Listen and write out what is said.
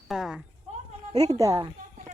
এটা কিতা?